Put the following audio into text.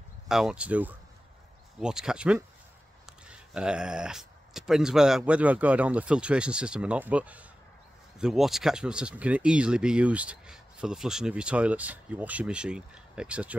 I want to do water catchment. Depends whether I go down the filtration system or not, but the water catchment system can easily be used for the flushing of your toilets, your washing machine, etc.